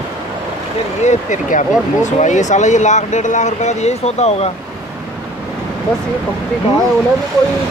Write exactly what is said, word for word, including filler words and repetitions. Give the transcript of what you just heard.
यार ये फिर क्या और वो बिजनेस हुआ ये साला, ये लाख डेढ़ लाख रुपए का तो यही सौदा होगा। बस ये कंपनी का है, उन्हें भी कोई।